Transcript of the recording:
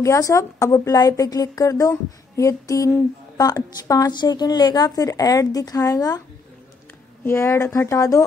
गया सब। अब अप्लाई पे क्लिक कर दो। ये 3-5 सेकंड लेगा, फिर ऐड दिखाएगा, ये ऐड हटा दो।